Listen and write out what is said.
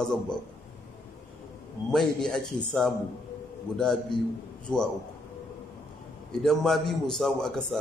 Zan baku. Mai ne ake samu guda biyu zuwa uku. Idan ma biyu mu samu aka samu.